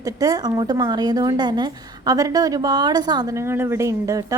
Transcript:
എടുത്തിട്ട് അങ്ങോട്ട് മാറിയത് കൊണ്ട് തന്നെ അവരുടെ ഒരുപാട് സാധനങ്ങൾ ഇവിടെ ഉണ്ട് കേട്ടോ.